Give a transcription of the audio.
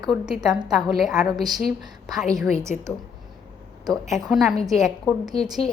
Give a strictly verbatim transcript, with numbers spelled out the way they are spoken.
Coat দিতাম তাহলে আরও বেশি ভারী হয়ে যেত। তো এখন আমি যে এক কোট দিয়েছি।